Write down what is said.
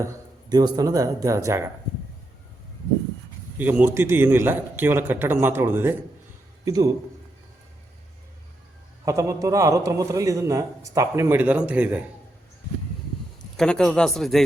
ದೇವಸ್ಥಾನದ ಜಾಗ. ಈಗ ಮೂರ್ತಿ ಏನೂ ಇಲ್ಲ, ಕೇವಲ ಕಟ್ಟಡ ಮಾತ್ರ ಉಳಿದಿದೆ. ಇದು 1969ರಲ್ಲಿ ಇದನ್ನು ಸ್ಥಾಪನೆ ಮಾಡಿದ್ದಾರೆ ಅಂತ ಹೇಳಿದೆ. ಕನಕದಾಸರ ಜೈ.